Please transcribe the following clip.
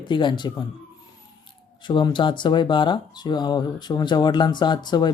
तिघांचे पण. शुभमचं आजचं वय 12, शुभमच्या वडिलांचं आजचं वय.